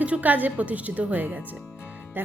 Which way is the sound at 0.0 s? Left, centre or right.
Right.